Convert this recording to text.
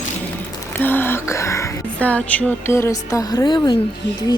Так, за 400 гривень.